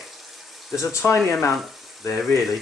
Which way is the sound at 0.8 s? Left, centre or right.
Left.